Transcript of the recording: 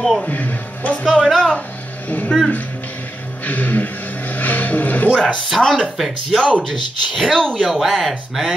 more. What's going on? All that sound effects, yo, just chill your ass, man.